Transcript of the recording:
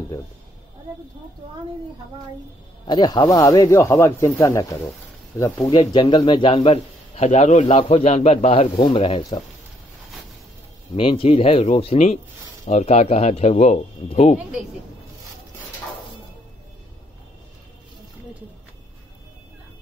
अरे तो धूप तो आ नहीं रही, हवा आई। अरे हवा आवे जो, हवा की चिंता न करो। मतलब पूरे जंगल में जानवर, हजारों लाखों जानवर बाहर घूम रहे हैं सब। मेन चीज है रोशनी और का कहा थे वो धूप।